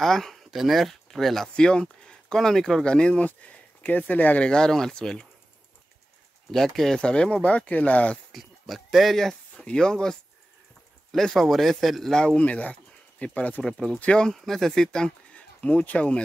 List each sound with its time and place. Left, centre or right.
0.0 s speech: centre
3.3 s speech: left
4.5 s speech: centre
6.5 s speech: centre; by 8.2 s left
8.3 s speech: centre; by 16.2 s left